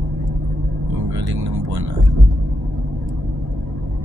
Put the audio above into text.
Ang galing ng buwan ah.